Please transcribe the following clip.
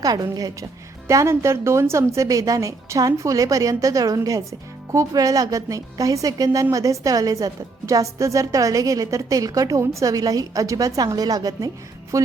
काढून घ्यायच्या. त्यानंतर 2 चमचे बेदाणे छान फुलेपर्यंत तळून घ्यायचे. खूप वेळ लागत नाही, काही सेकंदांमध्येच तळले जातात. जास्त जर तळले गेले तर तेलकट होऊन चवीलाही अजिबात चांगले लागत नाही.